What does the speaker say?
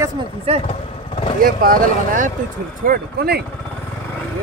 ये पागल बनाया तू, छोड़ को नहीं।